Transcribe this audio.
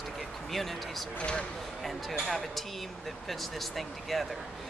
To get community support and to have a team that puts this thing together.